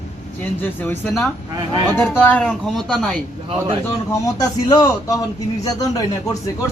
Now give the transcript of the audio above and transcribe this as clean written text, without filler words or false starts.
Change হয়েছে, হইছে না? ওদের তো আর এখন ক্ষমতা নাই। ওদের যখন ক্ষমতা ছিল তখন কি নির্যাতন না করছে?